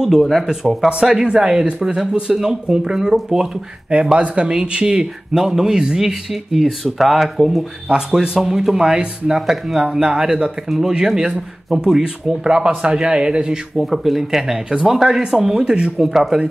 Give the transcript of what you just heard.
Mudou, né, pessoal? Passagens aéreas, por exemplo, você não compra no aeroporto, basicamente não existe isso, tá? Como as coisas são muito mais na área da tecnologia mesmo, então por isso comprar passagem aérea a gente compra pela internet. As vantagens são muitas de comprar pela